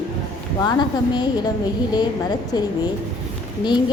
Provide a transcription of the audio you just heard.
வானகமே இளம் வெயிலே மரச்செறிவே. நீங்கள்.